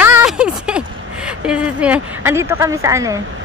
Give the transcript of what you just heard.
Guys! Andito kami sa ano.